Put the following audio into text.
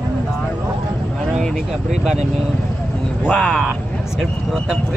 Parang inig abri ba na mo, wow! Self.